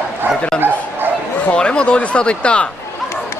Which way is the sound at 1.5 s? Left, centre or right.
Centre.